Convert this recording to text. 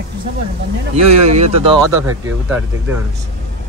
यो त अदुवा फ्याक्ट्री हो, उताहरू देख्दै गर्नुहोस्।